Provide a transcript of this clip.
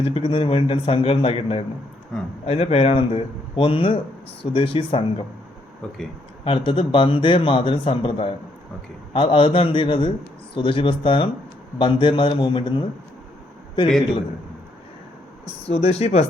മോചിപ്പിക്കുന്നതിന് വേണ്ടിയിട്ടാണ് സംഘടന ഉണ്ടാക്കിയിട്ടുണ്ടായിരുന്നത്. അതിന്റെ പേരാണെന്ത്? ഒന്ന് സ്വദേശി സംഘം. അടുത്തത് വന്ദേ മാതരം സമ്പ്രദായം. അതാണ് എന്ത് ചെയ്യുന്നത്? സ്വദേശി പ്രസ്ഥാനം, വന്ദേ മാതരം മൂവ്മെന്റ് എന്ന് പേരിട്ടിട്ടുള്ളത്. സ്വദേശി.